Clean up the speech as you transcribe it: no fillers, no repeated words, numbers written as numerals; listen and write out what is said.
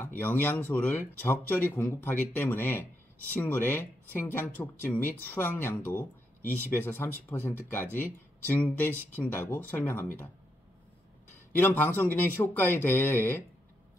영양소를 적절히 공급하기 때문에 식물의 생장 촉진 및 수확량도 20에서 30%까지 증대시킨다고 설명합니다. 이런 방선균의 효과에 대해